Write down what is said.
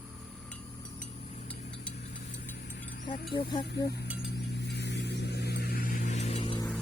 คักอยู่คักอยู่